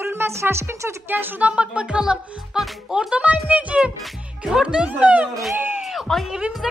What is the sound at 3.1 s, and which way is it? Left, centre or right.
Speech, right.